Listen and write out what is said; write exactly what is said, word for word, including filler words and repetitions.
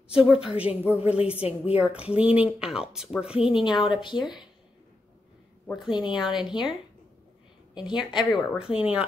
So we're purging, we're releasing, we are cleaning out. We're cleaning out up here. We're cleaning out in here, in here, everywhere. We're cleaning out.